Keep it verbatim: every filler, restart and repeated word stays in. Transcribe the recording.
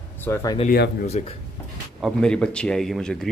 So I finally have music. अब मेरी बच्ची आएगी मुझे।